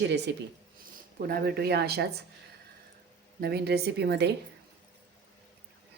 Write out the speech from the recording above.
Recipe. पुन्हा भेटूया अशाच नवीन रेसिपीमध्ये.